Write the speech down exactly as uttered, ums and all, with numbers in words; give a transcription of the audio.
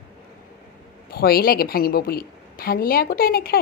ভয়ে লাগে ভাঙিব বুলি, ভাঙিলে আকৌ তাই নাখায়।